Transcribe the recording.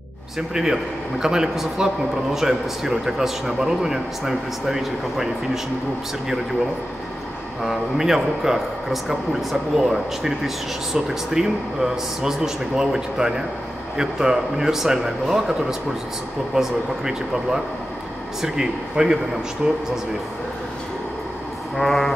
Всем привет! На канале Кузов Лаб мы продолжаем тестировать окрасочное оборудование. С нами представитель компании Finishing Group Сергей Родионов. У меня в руках краскопульт Sagola 4600 Extreme с воздушной головой Титания. Это универсальная голова, которая используется под базовое покрытие под лак. Сергей, поведай нам, что за зверь.